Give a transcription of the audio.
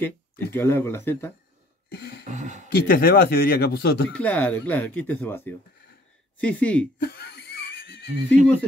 El que hablaba con la Z. Quiste Sebasio, diría Capusotto. Sí, claro, Quiste Sebasio. Sí, sí. Sí, vos.